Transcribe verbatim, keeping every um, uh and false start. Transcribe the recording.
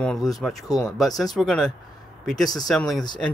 Won't lose much coolant. But since we're gonna be disassembling this engine,